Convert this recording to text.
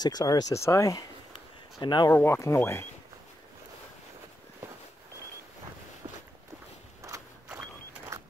6 RSSI, and now we're walking away.